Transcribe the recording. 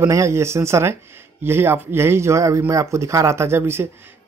नहीं है, ये सेंसर है। यही जो है अभी मैं आपको दिखा रहा था। जब इसे